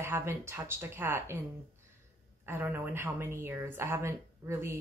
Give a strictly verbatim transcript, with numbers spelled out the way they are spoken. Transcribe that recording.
I haven't touched a cat in, I don't know in how many years. I haven't really